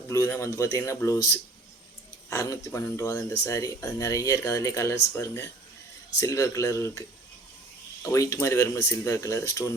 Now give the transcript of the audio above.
Blue தான் வந்து பார்த்தீங்கன்னா ப்ளவுஸு. 612 ரூபா தான் இந்த சாரீ. அது நிறைய இருக்குது. அதிலே கலர்ஸ் பாருங்கள். சில்வர் கலர் இருக்குது. ஒயிட் மாதிரி வரும்போது silver colour stone.